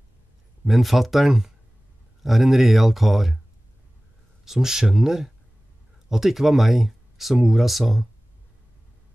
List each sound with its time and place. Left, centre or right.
0.7 s speech: centre
4.5 s speech: centre